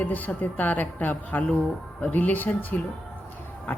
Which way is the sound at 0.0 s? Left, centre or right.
Left.